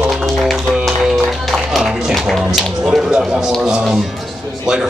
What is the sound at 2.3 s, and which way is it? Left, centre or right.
Tap, centre.